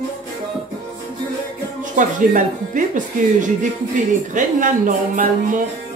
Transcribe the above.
Je crois que je l'ai mal coupé parce que j'ai découpé les graines là. Normalement,